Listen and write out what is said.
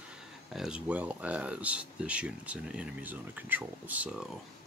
as well as this unit's in an enemy zone of control. So